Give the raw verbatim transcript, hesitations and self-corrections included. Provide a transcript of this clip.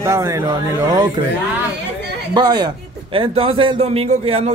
Ni lo, ni lo creo. Vaya, entonces el domingo que ya no.